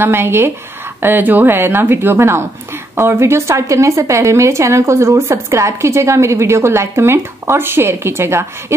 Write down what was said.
मैं ये जो है ना वीडियो बनाऊं। और वीडियो स्टार्ट करने से पहले मेरे चैनल को ज़रूर सब्सक्राइब कीजिएगा, मेरी वीडियो को लाइक, कमेंट और शेयर कीजिएगा।